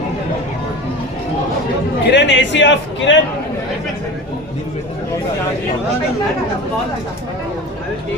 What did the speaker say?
Kiran, AC off, Kiran.